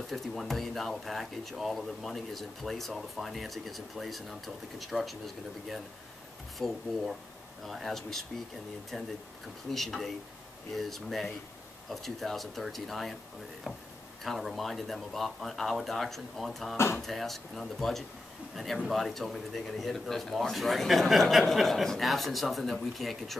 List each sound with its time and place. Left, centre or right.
0.1 s speech: centre
16.7 s speech: left
17.0 s speech: centre